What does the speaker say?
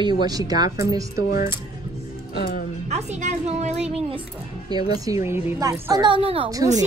You what she got from this store. I'll see you guys when we're leaving the store. Yeah, we'll see you when you leave the store. Oh, no. We'll see.